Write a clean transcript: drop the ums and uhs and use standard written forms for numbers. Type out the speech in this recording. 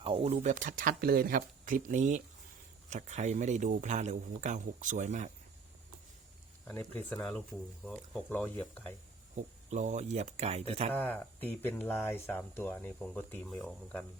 เอาดูแบบชัดๆไปเลยนะครับ คลิปนี้ ถ้าใครไม่ได้ดูพลาดเลยโอ้โห96สวยมาก อันนี้ปริศนาหลวงปู่ก็หกล้อเหยียบไก่ หกล้อเหยียบไก่ แต่ พิทัศน์ ถ้าตีเป็นลายสามตัวนี่ผมก็ตีไม่ออกเหมือนกัน